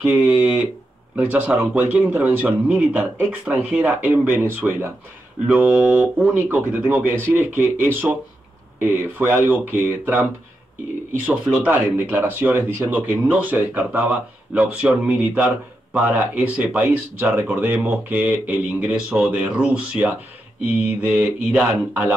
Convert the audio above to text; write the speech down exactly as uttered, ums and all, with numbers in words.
Que rechazaron cualquier intervención militar extranjera en Venezuela. Lo único que te tengo que decir es que eso eh, fue algo que Trump hizo flotar en declaraciones diciendo que no se descartaba la opción militar para ese país. Ya recordemos que el ingreso de Rusia y de Irán a la